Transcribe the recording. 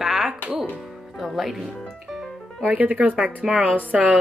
Back. Ooh, the lighting. Or I get the girls back tomorrow. So.